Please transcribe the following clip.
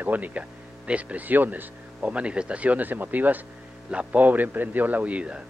Agónica de expresiones o manifestaciones emotivas, la pobre emprendió la huida.